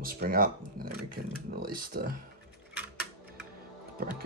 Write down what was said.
Spring up, and then we can release the bracket.